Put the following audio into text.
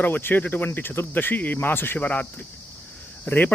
వచ్చేటటువంటి చతుర్దశి మాస శివరాత్రి. రేపటి.